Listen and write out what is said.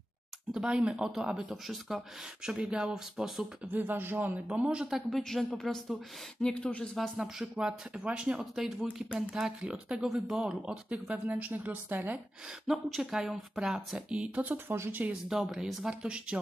Dbajmy o to, aby to wszystko przebiegało w sposób wyważony, bo może tak być, że po prostu niektórzy z Was na przykład właśnie od tej dwójki pentakli, od tego wyboru, od tych wewnętrznych rozterek, no uciekają w pracę i to, co tworzycie, jest dobre, jest wartościowe.